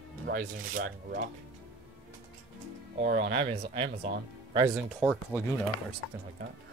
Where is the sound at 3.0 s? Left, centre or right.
Right.